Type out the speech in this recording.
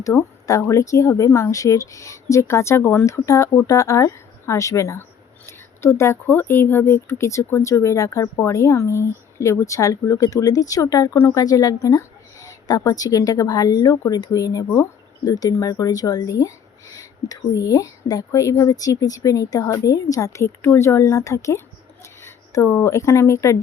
তো তাহলে কি হবে, মাংসের যে কাঁচা গন্ধটা ওটা আর আসবে না। তো দেখো এইভাবে একটু কিছুক্ষণ চুবিয়ে রাখার পরে আমি লেবুর ছালগুলোকে তুলে দিচ্ছি, ওটা আর কোনো কাজে লাগবে না। তারপর চিকেনটাকে ভালো করে ধুয়ে নেব, 2-3 বার করে জল দিয়ে ধুয়ে। দেখো এইভাবে চিপে চিপে নিতে হবে যাতে একটুও জল না থাকে। তো এখানে আমি একটা